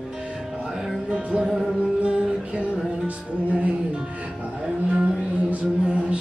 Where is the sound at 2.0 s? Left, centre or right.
Right.